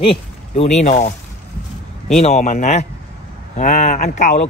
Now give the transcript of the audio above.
นี่ดูนี่หนอ นี่หนอมันนะ อันเก่าเรา